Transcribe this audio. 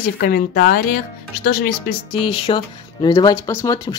В комментариях, что же мне сплести еще. Ну и давайте посмотрим,